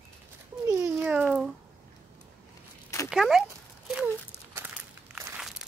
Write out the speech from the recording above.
Leo. You coming? Come on.